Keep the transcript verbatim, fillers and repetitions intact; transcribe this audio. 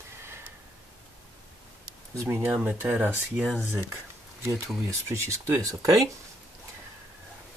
Zmieniamy teraz język. Gdzie tu jest przycisk? Tu jest OK.